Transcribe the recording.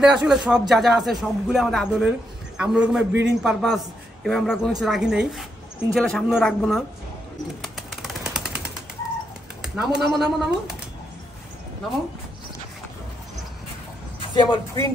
আসলে সব যা যা আছে সবগুলো আমাদের আদরের, আমরা ওরকমের ব্রিডিং পারপাস এবার আমরা কোনো কিছু রাখি নাই, ইনশাল্লাহ সামনেও রাখবো না। নামো নামো নামো নামো নামো। সে আমার প্রিন্ট।